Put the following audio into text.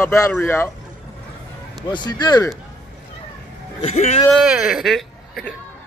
Battery out, but she did it. Yeah.